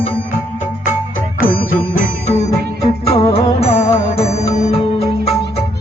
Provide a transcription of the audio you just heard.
கொஞ்சம் விட்டு விட்டு போராட.